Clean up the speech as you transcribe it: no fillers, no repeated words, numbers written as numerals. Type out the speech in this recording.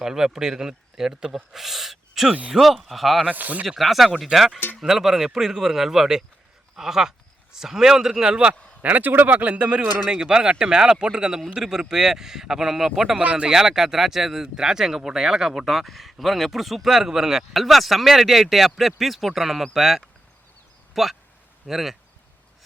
அல்வா எப்படி இருக்குன்னு எடுத்துப்போ. ஐயோ ஆஹா, நான் கொஞ்சம் கிராஸாக கொட்டிட்டேன். இருந்தாலும் பாருங்கள் எப்படி இருக்குது பாருங்கள் அல்வா. அப்படியே ஆஹா செம்மையாக வந்திருக்குங்க அல்வா. நினச்சி கூட பார்க்கல இந்த மாதிரி வரும்னு. இங்கே பாருங்க, அட்டை மேலே போட்டிருக்க அந்த முந்திரி பருப்பு. அப்போ நம்ம போட்டோம் பாருங்க அந்த ஏலக்காய் திராட்சை. இது திராட்சை எங்கே போட்டோம், ஏலக்காய் போட்டோம். இங்க பாருங்க எப்படி சூப்பராக இருக்குது பாருங்க. அல்வா செம்மையாக ரெடி ஆகிட்டு அப்படியே பீஸ் போட்டுறோம் நம்ம இப்போ. பா இங்க இருங்க.